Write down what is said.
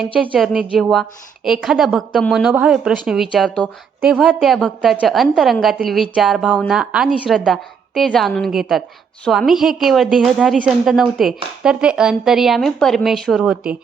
त्यांच्या चरणी जेव्हा एखादा भक्त मनोभावे प्रश्न विचारतो, तेव्हा त्या भक्ताच्या अंतरंगातील विचार, भावना आणि श्रद्धा ते जाणून घेतात. स्वामी हे केवळ देहधारी संत नव्हते, तर ते अंतर्यामी परमेश्वर होते.